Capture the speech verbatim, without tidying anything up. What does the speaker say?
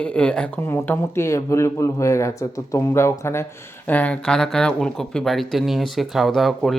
এখন মোটামুটি অ্যাভেলেবল হয়ে গেছে। তো তোমরা ওখানে কারা কারা ওলকপি বাড়িতে নিয়ে এসে খাওয়া দাওয়া করলে?